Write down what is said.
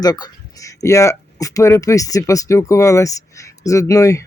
Я в переписці поспілкувалась з одною.